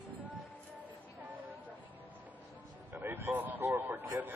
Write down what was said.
An 8-ball score for Kit.